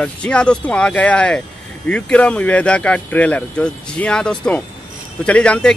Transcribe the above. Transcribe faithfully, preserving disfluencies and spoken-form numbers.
जी हाँ दोस्तों, आ गया है विक्रम वेधा का ट्रेलर। जो जी हाँ दोस्तों, तो चलिए जानते हैं।